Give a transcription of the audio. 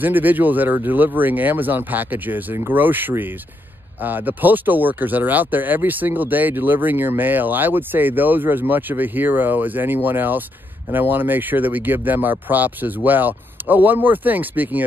Individuals that are delivering Amazon packages and groceries, the postal workers that are out there every single day delivering your mail. I would say those are as much of a hero as anyone else, and I want to make sure that we give them our props as well. Oh, one more thing, speaking of